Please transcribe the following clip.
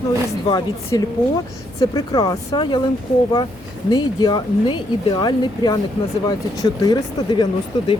Різдва від Сільпо. Це прикраса ялинкова. Не ідеальний пряник називається, 499.